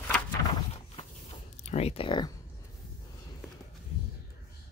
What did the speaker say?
Right there.